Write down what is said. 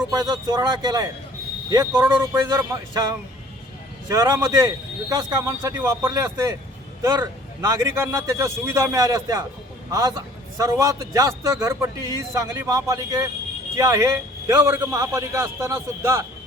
रुपयाचा चोराडा केला आहे. हे करोडो रुपये जर शहरामध्ये विकास कामांसाठी वापरले असते तर नागरिकांना त्याच्या सुविधा मिळाल्या असत्या. आज सर्वात जास्त घरपट्टी ही सांगली महापालिकेची आहे. ड वर्ग महापालिका असताना सुद्धा.